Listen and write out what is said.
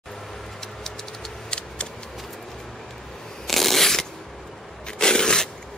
(no speech)